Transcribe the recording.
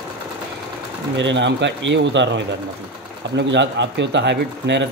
मेरे नाम का ए उतार रहा हूँ इधर, मतलब अपने को आपके होता हैबिट नहीं रहता।